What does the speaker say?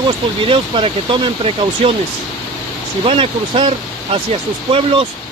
Estos videos para que tomen precauciones. Si van a cruzar hacia sus pueblos,